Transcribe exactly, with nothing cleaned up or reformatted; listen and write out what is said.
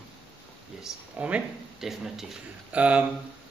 Yes. Amen. Definitief. Um,